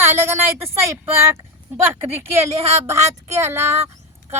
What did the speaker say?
आलं का नाही तर स्वयंपाक, भाकरी केली, हा भात केला.